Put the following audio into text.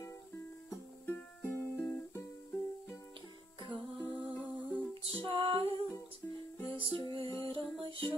Come, child, rest your head on my shoulder.